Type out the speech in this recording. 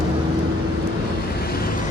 (no speech)